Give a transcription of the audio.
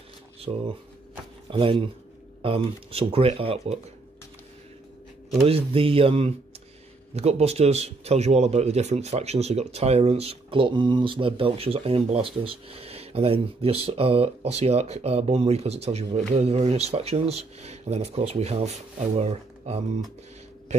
So, and then some great artwork. Now this is the Gutbusters, tells you all about the different factions. So you've got the Tyrants, Gluttons, Lead Belchers, Iron Blasters, and then the Ossiarch Bone Reapers. It tells you about the various factions. And then of course we have our